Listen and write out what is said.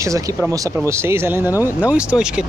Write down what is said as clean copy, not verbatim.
Aqui para mostrar para vocês, ela ainda não estão etiquetadas.